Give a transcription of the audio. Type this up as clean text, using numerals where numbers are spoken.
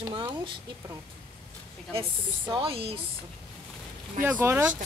Mãos e pronto. É só isso. E agora?